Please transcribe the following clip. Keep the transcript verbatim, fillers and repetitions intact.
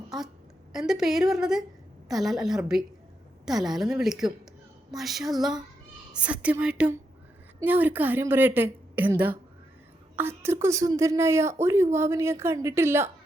ആ എന്താ പേര് പറഞ്ഞത്? തലാൽ അൽ ഹർബി. തലാലെന്ന് വിളിക്കും. മാഷാ അല്ലാ, സത്യമായിട്ടും ഞാൻ ഒരു കാര്യം പറയട്ടെ? എന്താ? അത്രക്കും സുന്ദരനായ ഒരു യുവാവിനെ ഞാൻ കണ്ടിട്ടില്ല.